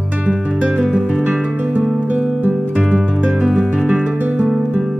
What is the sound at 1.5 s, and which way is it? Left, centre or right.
Music, right.